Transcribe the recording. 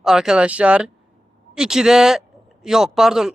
Arkadaşlar 2'de yok pardon.